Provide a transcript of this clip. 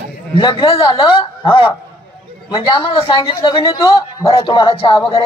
लग्न झालं? हा. म्हणजे आम्हाला सांगितलं बी नाही तू. बरं, तुम्हाला चहा वगैरे.